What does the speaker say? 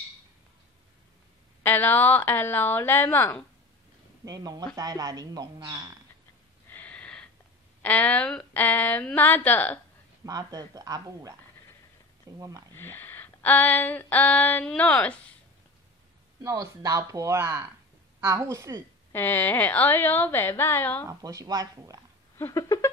L L lemon。柠檬我知啦，柠檬啦。 M M mother。 Mother 的阿母啦，这我嘛会晓。 N N nurse。 Nurse 老婆啦，啊护士。嘿，哎哟，袂䆀哦。老婆是 wife 啦。